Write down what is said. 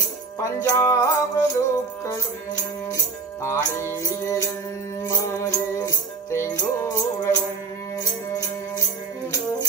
പഞ്ചാമൃതുക്കളും നാളീകരന്മാരെ തെങ്കോളവും.